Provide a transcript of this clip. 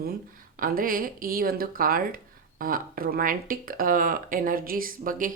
ಅಂದರೆ ಈ ಒಂದು card romantic energies ಬಗ್ಗೆ.